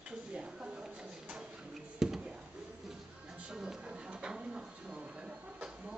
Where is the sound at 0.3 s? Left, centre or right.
Centre.